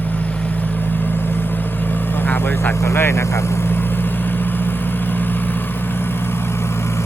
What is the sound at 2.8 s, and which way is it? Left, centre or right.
Speech, left.